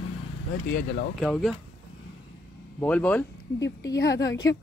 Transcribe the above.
भाई दिया जलाओ। क्या हो गया? बोल बोल। डिप्टी याद आ गया।